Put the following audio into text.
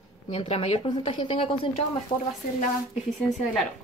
Mientras mayor porcentaje tenga concentrado, mejor va a ser la eficiencia del aroma.